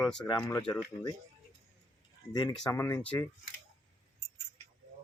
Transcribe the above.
గ్రామంలో జరుగుతుంది. దీనికి సంబంధించి.